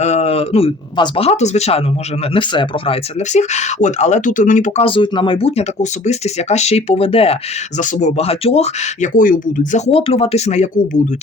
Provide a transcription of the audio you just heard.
Ну, вас багато, звичайно, може, не все програється для всіх. От, але тут мені показують на майбутнє таку особистість, яка ще й поведе за собою багатьох, якою будуть захоплюватись, на яку будуть.